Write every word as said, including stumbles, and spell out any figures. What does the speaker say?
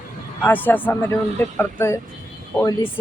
ആശാസമരമുണ്ട്, ഇപ്പുറത്ത് പോലീസ്.